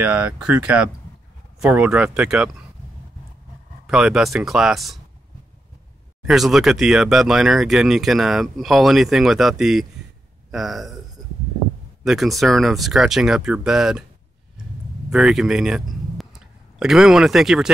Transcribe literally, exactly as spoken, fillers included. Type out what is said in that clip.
Uh, crew cab four-wheel drive pickup, probably best in class. Here's a look at the uh, bed liner. Again, you can uh, haul anything without the uh, the concern of scratching up your bed. Very convenient. Again, we want to thank you for taking